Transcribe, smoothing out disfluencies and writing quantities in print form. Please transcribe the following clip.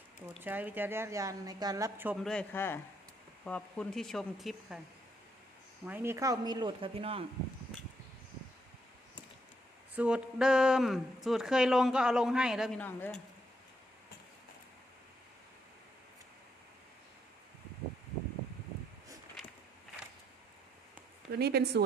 โปรดใช้วิจารณญาณในการรับชมด้วยค่ะ ขอบคุณที่ชมคลิปค่ะ หวยมีเข้ามีหลุดค่ะพี่น้อง สูตรเดิม สูตรเคยลงก็เอาลงให้แล้วพี่น้องเด้อ ตัวนี้เป็นสูตร